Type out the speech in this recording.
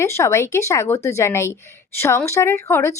সবাইকে স্বাগত জানাই। সংসারের খরচ।